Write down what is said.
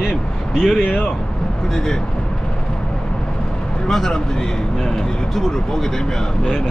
리얼이에요. 근데 이제 일반 사람들이 네. 유튜브를 보게 되면 네네.